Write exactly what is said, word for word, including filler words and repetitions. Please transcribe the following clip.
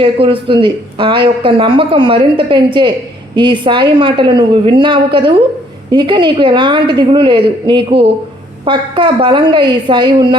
చేకూరుస్తుంది. ఆ యొక్క నమ్మకం మరింత పెంచే ఈ సాయి మాటలు నువ్వు విన్నావు కదూ. ఇక నీకు ఎలాంటి దిగులు లేదు. నీకు పక్కా బలంగా ఈ సాయి ఉన్న.